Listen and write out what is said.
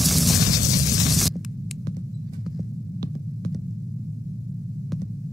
(no speech)